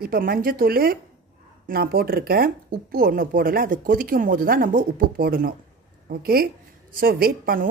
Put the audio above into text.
இப்போ மஞ்சத்தூள் நான் போட்டிருக்கேன், உப்பு ஒன்று போடலை. அது கொதிக்கும் போது தான் நம்ம உப்பு போடணும். Okay, so wait பண்ணுவோம்.